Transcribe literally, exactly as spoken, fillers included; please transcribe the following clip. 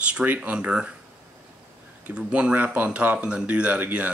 Straight under. Give it one wrap on top and then do that again.